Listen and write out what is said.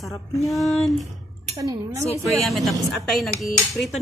Sarap niyan. Kanin, Super yummy. Tapos atay, nag-prito.